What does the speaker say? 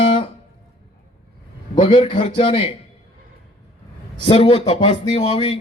बगर खर्चाने सर्व तपासणी व्हावी.